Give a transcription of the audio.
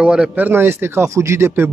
O are perna este că a fugit de pe